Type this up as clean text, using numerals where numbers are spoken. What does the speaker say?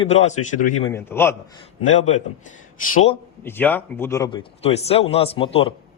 Вібрацію чи другі моменти. Ладно, не об этом. Що я буду робити? Тобто це у нас мотор.